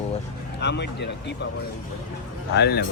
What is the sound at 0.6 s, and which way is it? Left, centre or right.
Speech, left.